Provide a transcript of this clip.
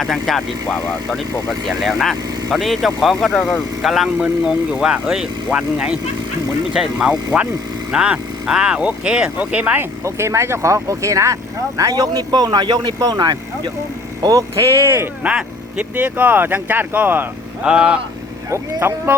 ช่างชาติดีกว่าว่าตอนนี้ปลดเกษียณแล้วนะ ตอนนี้เจ้าของก็กำลังมึนงงอยู่ว่า เอ้ยควันไง เหมือนไม่ใช่เมาควันนะโอเคโอเคไหมโอเคไหมเจ้าของโอเคนะนะยกนิ้วโป้งหน่อยยกนิ้วโป้งหน่อย โอเคนะคลิปนี้ก็ช่างชาติก็ สองโป้ง